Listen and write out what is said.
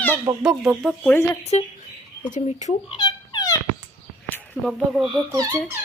বক বক বক বক বক করে যাচ্ছে। এই যে মিঠু বক বক বক বক করছে।